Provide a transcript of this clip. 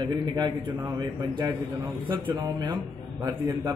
नगरीय निकाय के चुनाव है, पंचायत के चुनाव, सब चुनाव में हम भारतीय जनता।